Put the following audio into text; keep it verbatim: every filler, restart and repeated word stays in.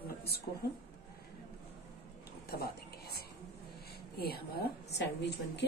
इसको हम दबा देंगे ऐसे। ये हमारा सैंडविच बनके।